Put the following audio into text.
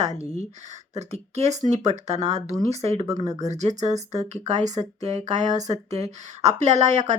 आली तर ती केस निपटताना दोन्ही साईड बघणं गरजेचं असतं की काय सत्य आहे, काय असत्य आहे. आपल्याला एका.